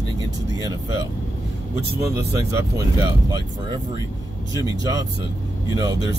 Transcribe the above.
Into the NFL, which is one of those things I pointed out. Like, for every Jimmy Johnson, you know, there's